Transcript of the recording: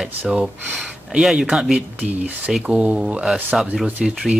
So yeah, you can't beat the Seiko Sub 033.